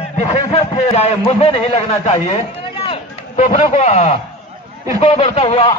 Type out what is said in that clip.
डिफेंसर थे जाए, मुझे नहीं लगना चाहिए। तो अपने को स्कोर बढ़ता हुआ।